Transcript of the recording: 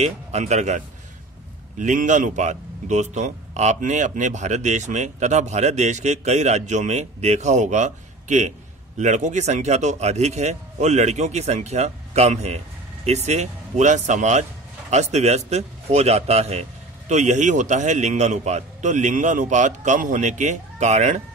के अंतर्गत लिंगानुपात। दोस्तों, आपने अपने भारत देश में तथा भारत देश के कई राज्यों में देखा होगा कि लड़कों की संख्या तो अधिक है और लड़कियों की संख्या कम है। इससे पूरा समाज अस्त व्यस्त हो जाता है। तो यही होता है लिंगानुपात। तो लिंगानुपात कम होने के कारण।